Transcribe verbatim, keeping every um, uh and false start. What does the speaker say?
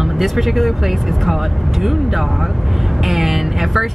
Um, this particular place is called Dune Dog, and at first